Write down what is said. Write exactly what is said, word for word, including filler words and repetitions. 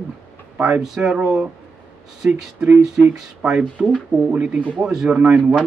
five zero six three six five two. Uulitin ko po, zero nine one.